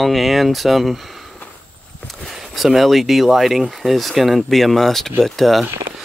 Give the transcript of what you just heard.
And some LED lighting is going to be a must, but